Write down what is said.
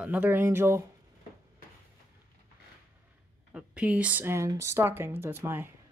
Another angel, a piece, and stocking. That's my